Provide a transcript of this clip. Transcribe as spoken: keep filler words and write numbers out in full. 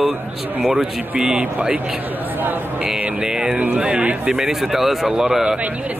MotoGP bike, and then he, they managed to tell us a lot of.